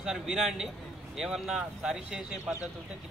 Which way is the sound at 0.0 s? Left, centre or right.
Centre.